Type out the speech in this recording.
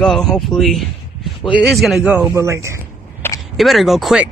Go, hopefully. Well, it is gonna go, but like, it better go quick.